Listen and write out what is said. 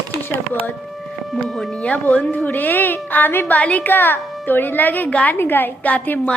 শপথ। মোহনিয়া বন্ধুরে, আমি বালিকা, তোরে লাগে গান গাই, কাঁথে।